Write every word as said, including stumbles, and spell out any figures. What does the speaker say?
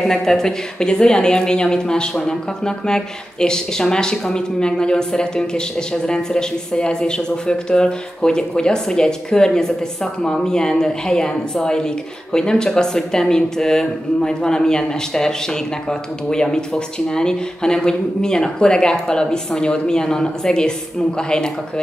Tehát, hogy, hogy ez olyan élmény, amit máshol nem kapnak meg, és, és a másik, amit mi meg nagyon szeretünk, és, és ez rendszeres visszajelzés az ofőktől, hogy, hogy az, hogy egy környezet, egy szakma milyen helyen zajlik, hogy nem csak az, hogy te, mint majd valamilyen mesterségnek a tudója, mit fogsz csinálni, hanem hogy milyen a kollégákkal a viszonyod, milyen az egész munkahelynek a